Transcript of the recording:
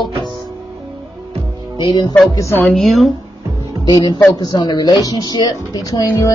Focus. They didn't focus on you. They didn't focus on the relationship between you.